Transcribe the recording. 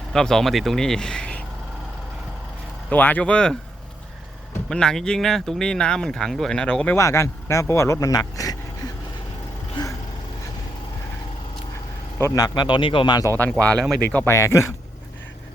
รอบสองมาติดตรงนี้อีก ตัวหาโชเฟอร์ มันหนักจริงๆนะ ตรงนี้น้ำมันขังด้วยนะ เราก็ไม่ว่ากันนะ เพราะว่ารถมันหนัก รถหนักนะ ตอนนี้ก็ประมาณ2 ตันกว่าแล้วไม่ติดก็แปลกนะ